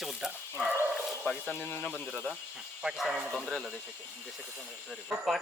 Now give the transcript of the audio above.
ಉದ್ದ. ಪಾಕಿಸ್ತಾನದಿಂದ ಬಂದಿರೋದಾ? ಪಾಕಿಸ್ತಾನ. ತೊಂದರೆ ಇಲ್ಲ ದೇಶಕ್ಕೆ? ದೇಶಕ್ಕೆ ತೊಂದರೆ. ಸರಿ.